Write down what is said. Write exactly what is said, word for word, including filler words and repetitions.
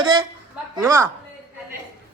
ഇങ്ങ് വാ.